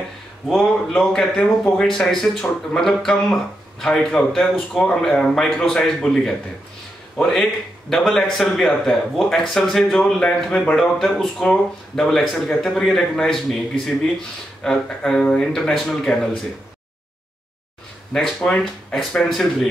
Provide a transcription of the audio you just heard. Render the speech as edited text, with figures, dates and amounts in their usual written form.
वो लोग कहते हैं वो पॉकेट साइज से छोटा, मतलब कम हाइट का होता है, उसको माइक्रो साइज बुली कहते हैं। और एक डबल एक्सल भी आता है, वो एक्सल से जो लेंथ में बड़ा होता है उसको डबल एक्सल कहते हैं, पर ये रिकॉग्नाइज्ड नहीं है किसी भी इंटरनेशनल कैनल से। Next point, expensive breed.